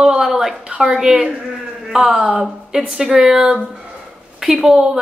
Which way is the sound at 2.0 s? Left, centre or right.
Right.